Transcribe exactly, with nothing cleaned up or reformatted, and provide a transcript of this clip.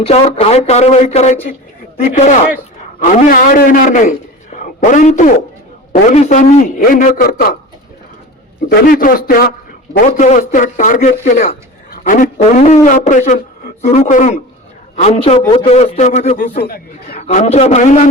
त्यांच्यावर काय कारवाई करायची ती करा, आम्ही आड येणार नाही. परंतु पोलिसांनी हे न करता दलित वस्त्या, बौद्ध वस्त्या टार्गेट केल्या आणि कोम्बिंग ऑपरेशन सुरू करून आमच्या बौद्ध वस्त्यामध्ये घुसून आमच्या महिलांना.